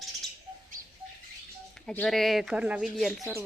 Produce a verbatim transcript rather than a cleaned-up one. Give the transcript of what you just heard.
આજ વરે ઘરના વીડિયો શરૂ.